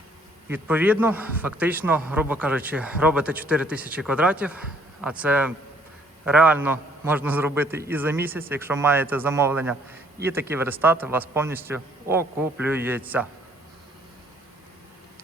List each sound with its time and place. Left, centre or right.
0.5 s a man's voice: centre